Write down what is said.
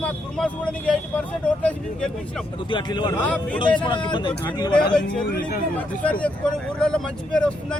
మా కుర్మాస్ కూడా నీకు 80% ఓట్లేసి నేను గెలిపించినాం. మా వీలైన 150 చెరువులు నింపి మంచి పేరు తెచ్చుకొని ఊర్లలో మంచి పేరు వస్తుందని.